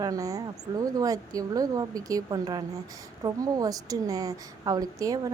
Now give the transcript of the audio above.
அவ்வளோ இதுவாக எவ்வளோ இதுவாக பிஹேவ் பண்ணுறானே, ரொம்ப ஒஸ்ட்டுண்ணே. அவளுக்கு தேவைன்னா.